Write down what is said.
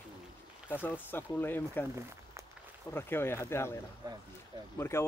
Markaas horta saan kuu leeyahay iminkaan dib u rakibaya haddii aan la yidhaahdo. Aad iyo aad. Marka.